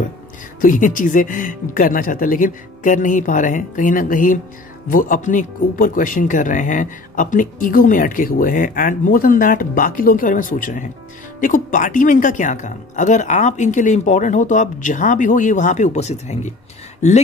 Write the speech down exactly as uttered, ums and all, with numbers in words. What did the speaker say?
तो ये चीज़ें करना चाहता है लेकिन कर नहीं पा रहे हैं। कहीं ना कहीं वो अपने ऊपर क्वेश्चन कर रहे हैं, अपने ईगो में अटके हुए हैं and more than that बाकी लोगों के बारे में सोच रहे हैं। देखो पार्टी में इनका क्या काम, अगर आप इनके लिए इंपॉर्टेंट हो तो आप जहां भी हो ये वहां पे उपस्थित रहेंगे। लेकिन।